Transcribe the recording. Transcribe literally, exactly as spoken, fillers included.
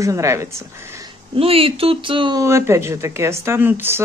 Нравится. Ну и тут, опять же таки, останутся.